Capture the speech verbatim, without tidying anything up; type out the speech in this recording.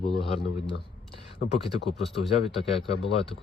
Було гарно видно. Ну, поки таку просто взяв і така, яка була, таку.